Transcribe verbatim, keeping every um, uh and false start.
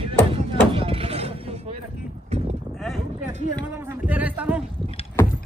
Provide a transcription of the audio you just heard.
¿Eh? Que aquí nomás vamos a meter esta, ¿no?